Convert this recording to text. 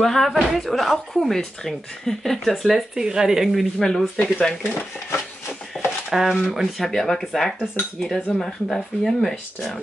Hafermilch oder auch Kuhmilch trinkt. Das lässt sie gerade irgendwie nicht mehr los, der Gedanke. Und ich habe ihr aber gesagt, dass das jeder so machen darf, wie er möchte.